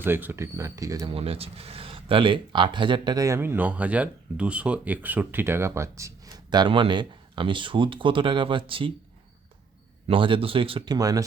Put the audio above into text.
61, না ঠিক আছে, মনে আছে। তাহলে 8,000 টাকায় আমি 9,261 টাকা পাচ্ছি। তার মানে আমি সুদ কত টাকা পাচ্ছি? 9,261 মাইনাস।